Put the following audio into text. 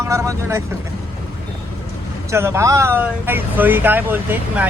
मागणार म्हणजे नाही. चलो बाय. सोयी काय बोलते तुम्ही?